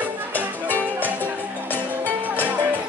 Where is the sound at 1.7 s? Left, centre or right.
Left.